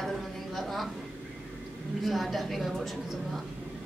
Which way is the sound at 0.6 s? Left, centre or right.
Centre.